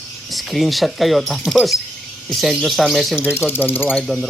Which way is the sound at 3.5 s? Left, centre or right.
Left.